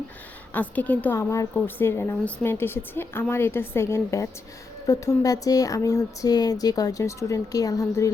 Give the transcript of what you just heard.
আজকে কিন্তু আমার কোর্সের অ্যানাউন্সমেন্ট এসেছে। আমার এটা সেকেন্ড ব্যাচ। প্রথম ব্যাচে আমি হচ্ছে যে কয়েকজন স্টুডেন্টকে আলহামদুলিল্লাহ।